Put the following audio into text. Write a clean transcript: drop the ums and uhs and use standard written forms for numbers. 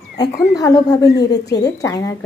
এখন ভালোভাবে নেড়ে চেড়ে চায়না।